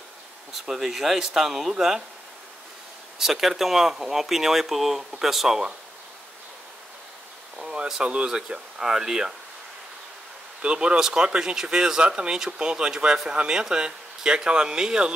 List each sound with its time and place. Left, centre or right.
0.5 s speech: centre
3.2 s speech: centre
7.5 s speech: centre
10.6 s speech: right